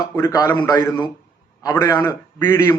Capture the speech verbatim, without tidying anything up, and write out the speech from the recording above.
ഒരു കാലമുണ്ടായിരുന്നു. അവിടെയാണ് ബീഡിയും.